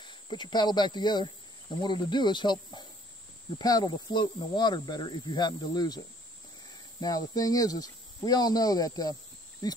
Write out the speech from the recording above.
Put your paddle back together, and what it'll do is help your paddle to float in the water better if you happen to lose it. Now the thing is we all know that these